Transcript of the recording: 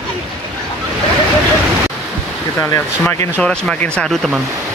Kita lihat semakin sore semakin sahdu teman.